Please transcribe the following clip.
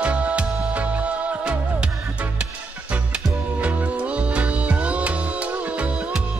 Ooh.